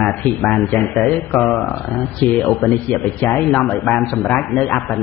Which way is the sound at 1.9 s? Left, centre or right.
Centre.